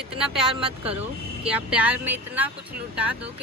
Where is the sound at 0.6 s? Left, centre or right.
Centre.